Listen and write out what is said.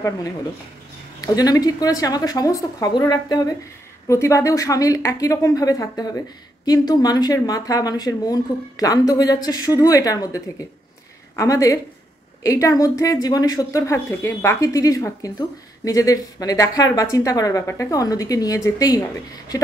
মনে হলো। ওই জন্য আমি ঠিক করেছি আমাকে সমস্ত খবরও রাখতে হবে, প্রতিবাদেও সামিল একই রকমভাবে থাকতে হবে। কিন্তু মানুষের মাথা, মানুষের মন খুব ক্লান্ত হয়ে যাচ্ছে শুধু এটার মধ্যে থেকে। আমাদের এইটার মধ্যে জীবনের 70 ভাগ থেকে বাকি 30 ভাগ কিন্তু নিজেদের মানে দেখার বা চিন্তা করার ব্যাপারটাকে অন্যদিকে নিয়ে যেতেই হবে। সেটা।